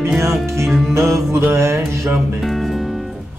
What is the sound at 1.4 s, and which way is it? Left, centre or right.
Music, right.